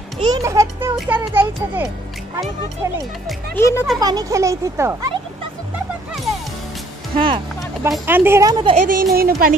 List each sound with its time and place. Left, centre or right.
0.2 s a child's voice: centre
3.3 s speech: centre
4.0 s a child's voice: centre
7.2 s speech: right
7.9 s a child's voice: centre
8.7 s speech: right